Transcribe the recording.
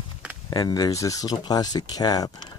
And there's this little plastic cap.